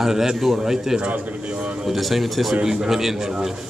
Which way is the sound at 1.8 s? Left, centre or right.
Centre.